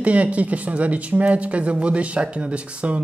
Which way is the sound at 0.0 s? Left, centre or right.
Right.